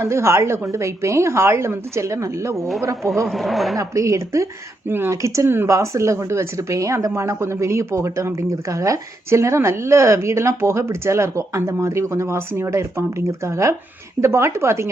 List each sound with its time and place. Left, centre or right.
0.0 s a woman's voice: right
3.2 s speech: centre
3.8 s speech: right
4.9 s a woman's voice: right
5.1 s a woman's voice: right